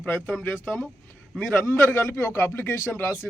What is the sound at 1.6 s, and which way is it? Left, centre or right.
Speech, left.